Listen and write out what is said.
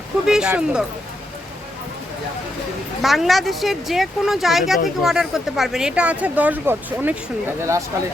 খুবই সুন্দর। বাংলাদেশের যে কোনো জায়গা থেকে অর্ডার করতে পারবেন। এটা আছে 10 গজ, অনেক সুন্দর।